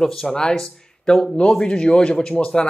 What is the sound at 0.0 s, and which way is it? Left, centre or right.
Speech, centre.